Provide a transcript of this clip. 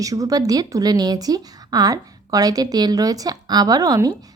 Tissue paper দিয়ে তুলে নিয়েছি। আর কড়াইতে তেল রয়েছে, আবারও আমি